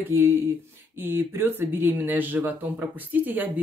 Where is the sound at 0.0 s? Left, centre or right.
Right.